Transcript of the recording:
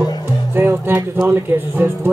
Sales taxes on the kisses just.